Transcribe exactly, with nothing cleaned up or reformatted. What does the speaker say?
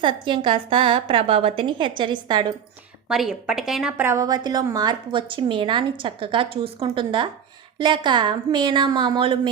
సత్యం కాస్త ప్రభావతిని హెచ్చరిస్తాడు. మరి ఎప్పటికైనా ప్రభావతిలో మార్పు వచ్చి మీనాని చక్కగా చూసుకుంటుందా, లేక మీనా మామూలు?